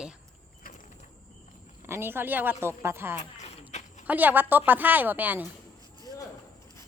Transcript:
อันนี้เขาเรียกว่าตบปะทาย เขาเรียกว่าตบปะทายบ่แม่นี่